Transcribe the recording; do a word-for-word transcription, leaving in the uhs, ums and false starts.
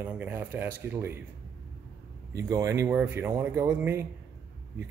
I'm gonna have to ask you to leave. You go anywhere. If you don't wanna go with me, you